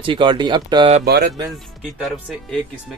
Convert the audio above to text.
अच्छी क्वालिटी। अब भारत बेंज की तरफ से एक इसमें।